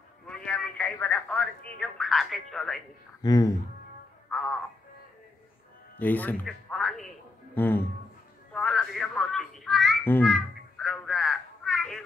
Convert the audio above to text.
गुड़िया मिठाई बड़ा हर चीज हम खा के चलनी। हाँ। यही से। ओही से कहनी। कहलक जे मौसी जी रौरा।